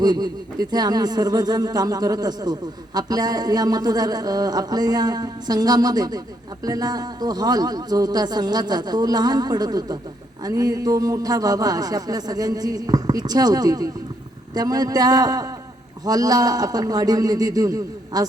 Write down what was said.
होईल तिथे आम्ही सर्वजण काम करत असतो. आपल्या या संघामध्ये आपल्याला तो हॉल जो होता संघाचा, तो लहान पडत होता आणि तो मोठा व्हावा अशी आपल्या सगळ्यांची इच्छा होती. त्यामुळे त्या हॉलला आपण वाढीव निधी देऊन आज.